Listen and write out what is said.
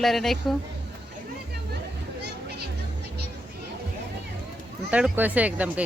નાખ્યું. તડકો છે એકદમ કઈ.